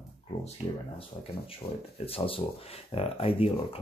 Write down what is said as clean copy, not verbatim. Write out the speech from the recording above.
Close here right now, so I cannot show it. It's also ideal or